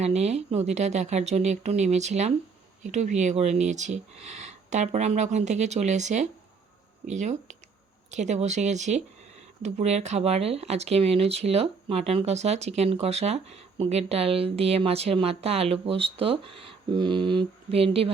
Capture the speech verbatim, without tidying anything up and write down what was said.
এখানে নদীটা দেখার জন্য একটু নেমেছিলাম, একটু ভিড়ে করে নিয়েছি। তারপর আমরা ওখান থেকে চলে এসে এই যে খেতে বসে গেছি। দুপুরের খাবারের আজকে মেনু ছিল মাটন কষা, চিকেন কষা, মুগের ডাল দিয়ে মাছের মাথা, আলু পোস্ত, ভেন্ডি।